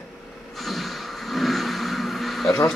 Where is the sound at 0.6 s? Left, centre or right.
Centre.